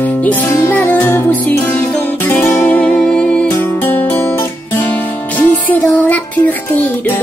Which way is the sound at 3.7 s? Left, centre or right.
Left.